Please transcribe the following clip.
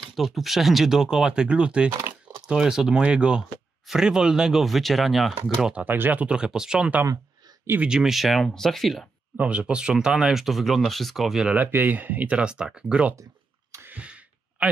To tu wszędzie dookoła te gluty, to jest od mojego frywolnego wycierania grota. Także ja tu trochę posprzątam i widzimy się za chwilę. Dobrze, posprzątane, już to wygląda wszystko o wiele lepiej. I teraz tak, groty. A